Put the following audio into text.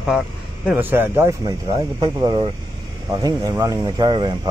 Park. Bit of a sad day for me today. The people that are, I think they're running the caravan park.